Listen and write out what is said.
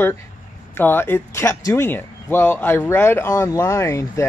It kept doing it. Well, I read online that